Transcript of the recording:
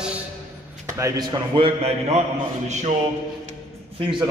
Maybe it's going to work, maybe not, I'm not really sure. Things that